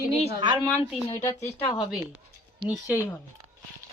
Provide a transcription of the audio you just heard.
জিনিস হার মানতি না, ওইটা চেষ্টা হবে, নিশ্চয়ই হবে।